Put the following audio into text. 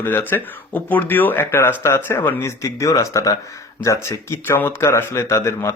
যাচ্ছে। উপর দিয়েও একটা রাস্তা আছে, আবার নিচ দিক দিয়েও রাস্তাটা যাচ্ছে। কি চমৎকার আসলে তাদের।